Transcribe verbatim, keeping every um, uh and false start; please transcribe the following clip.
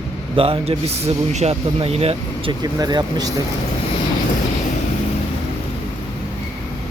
Daha önce biz size bu inşaattan da yine çekimler yapmıştık.